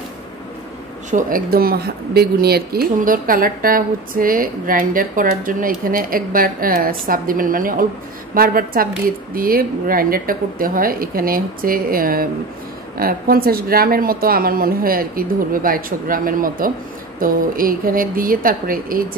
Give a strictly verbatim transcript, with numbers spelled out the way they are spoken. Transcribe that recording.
So একদম বেগুনি আর কি, সুন্দর কালারটা হচ্ছে গ্রাইন্ডার করার জন্য এখানে একবার চাপ দিবেন, মানে অল্প বারবার চাপ দিয়ে দিয়ে গ্রাইন্ডারটা করতে হয়। এখানে হচ্ছে পঞ্চাশ গ্রামের মতো আমার মনে হয় আর কি ধরবে, বা একশো গ্রামের মতো। তো এইখানে দিয়ে তারপরে এই যে।